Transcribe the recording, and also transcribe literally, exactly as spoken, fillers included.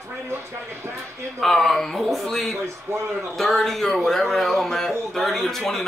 Um, hopefully thirty or whatever the hell I'm at, thirty or twenty-nine.